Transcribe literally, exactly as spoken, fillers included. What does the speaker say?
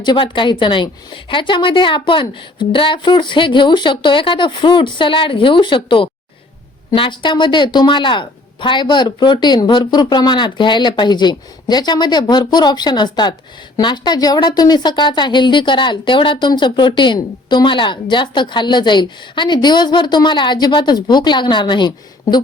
अजिबात काहीच नाही. ह्याच्यामध्ये आपण ड्रायफ्रुट्स हे घेऊ शकतो, एखादं फ्रूट सलाड घेऊ शकतो. नाश्त्यामध्ये तुम्हाला फायबर, प्रोटीन भरपूर प्रमाणात घ्यायला पाहिजे, ज्याच्यामध्ये भरपूर ऑप्शन असतात. नाश्ता जेवढा तुम्ही सकाळचा हेल्दी कराल, तेवढा तुमचं प्रोटीन तुम्हाला जास्त खाल्लं जाईल आणि दिवसभर तुम्हाला अजिबातच भूक लागणार नाही.